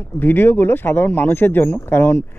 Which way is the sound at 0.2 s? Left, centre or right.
Left.